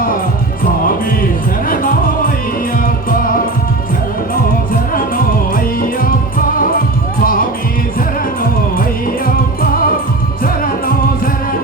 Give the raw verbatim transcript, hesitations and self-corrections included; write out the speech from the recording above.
Swamy శరణో Ayyappa, శరణో శరణో Ayyappa, Swamy శరణో Ayyappa, శరణో శరణో.